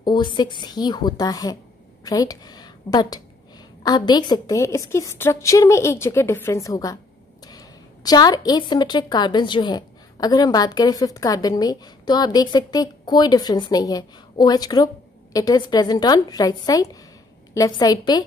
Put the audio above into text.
O6 ही होता है, right. But आप देख सकते हैं इसकी स्ट्रक्चर में एक जगह डिफरेंस होगा। चार एसिमेट्रिक कार्बन जो है, अगर हम बात करें फिफ्थ कार्बन में, तो आप देख सकते हैं कोई डिफरेंस नहीं है। OH group it is present on right side, left side पे।